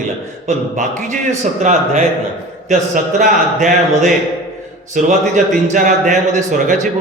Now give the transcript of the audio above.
पण बाकीचे जे 17 अध्याय आहेत ना, त्या 17 अध्यायामध्ये सुरुवातीच्या 3-4 अध्यायामध्ये स्वर्गाची.